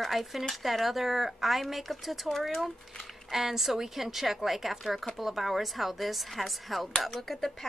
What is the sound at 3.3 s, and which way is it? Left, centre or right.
Speech, centre.